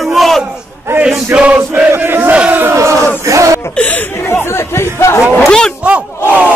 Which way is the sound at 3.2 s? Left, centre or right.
Right.